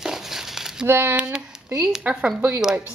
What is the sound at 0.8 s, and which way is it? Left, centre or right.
Speech, right.